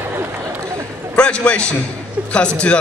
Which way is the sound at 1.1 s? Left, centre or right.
Centre.